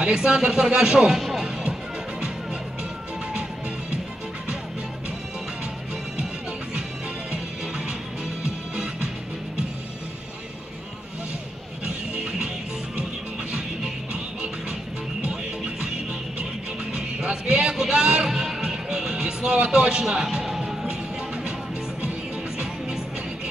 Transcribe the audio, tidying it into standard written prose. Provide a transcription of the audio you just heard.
Александр Торгашов. Разбег, удар. И снова точно.